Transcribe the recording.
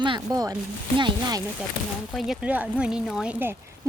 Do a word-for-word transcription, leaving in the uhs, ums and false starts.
มากบ่อันใหญ่หลายเนาะจ้ะพี่น้องก็ยักเลือกเอาหน่วยน้อยๆแต่